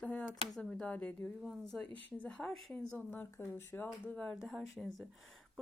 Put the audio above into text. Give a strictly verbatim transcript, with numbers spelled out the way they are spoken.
Hayatınıza müdahale ediyor. Yuvanıza, işinize, her şeyinize onlar karışıyor. Aldığı verdi her şeyinize.